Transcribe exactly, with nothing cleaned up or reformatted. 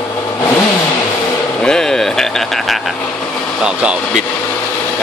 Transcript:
เออ ชอบชอบบิด